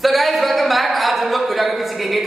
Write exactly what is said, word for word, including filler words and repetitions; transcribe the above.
So guys, welcome back. आज हम लोग कोरियोग्राफी सीखेंगे।